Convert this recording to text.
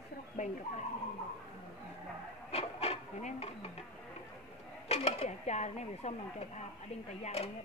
แบ่งกับ នេះជាអាចារ្យនេះវាសុំនឹងเจ้าภาพ អដេញតាយ៉ាង។